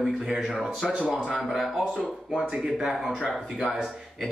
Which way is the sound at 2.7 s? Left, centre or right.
Centre.